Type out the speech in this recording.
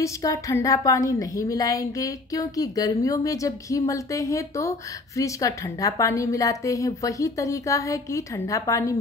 Fridge का ठंडा पानी नहीं मिलाएंगे, क्योंकि गर्मियों में जब घी मलते हैं तो फ्रिज का ठंडा पानी मिलाते हैं। वही तरीका है कि ठंडा पानी।